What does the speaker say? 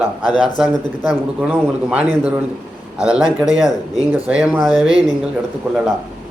அது அரசாங்கத்துக்கு தான் கொடுக்கணும், உங்களுக்கு மானியம் தருவேன், அதெல்லாம் கிடையாது. நீங்கள் சுயமாகவே நீங்கள் எடுத்துக்கொள்ளலாம்.